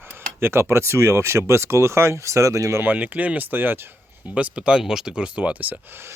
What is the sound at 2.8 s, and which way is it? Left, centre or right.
Speech, right.